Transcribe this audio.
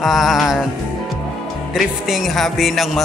Drifting hobby ng mga